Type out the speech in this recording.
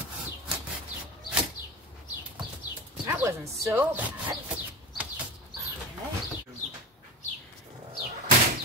That wasn't so bad. Okay.